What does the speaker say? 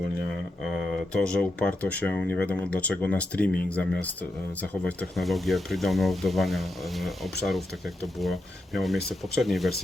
To, że uparto się nie wiadomo dlaczego na streaming zamiast zachować technologię predownloadowania obszarów, tak jak to miało miejsce w poprzedniej wersji.